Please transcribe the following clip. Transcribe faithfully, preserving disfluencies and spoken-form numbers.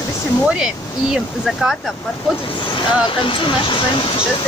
Моря и заката подходит к концу наше с вами путешествие.